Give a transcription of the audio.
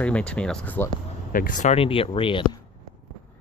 My tomatoes, because look, they're starting to get red.